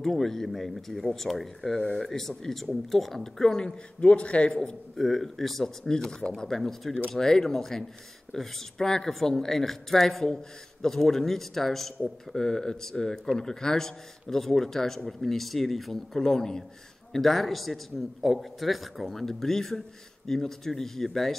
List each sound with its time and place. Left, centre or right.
0.0 s speech: centre
4.1 s a man's voice: left
4.6 s speech: centre